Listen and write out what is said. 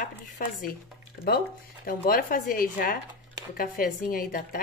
Rápido de fazer, tá bom? Então, bora fazer aí já o cafezinho aí da tarde.